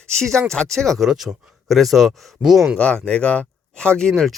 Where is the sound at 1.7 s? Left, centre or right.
Centre.